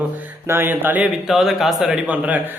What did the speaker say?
நான் என் தலையை வித்தாவது காசை ரெடி பண்றேன்.